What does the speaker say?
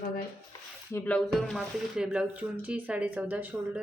बघा, हे ब्लाऊजवरून माप घेतले. ब्लाऊजची उंची 14.5, शोल्डर.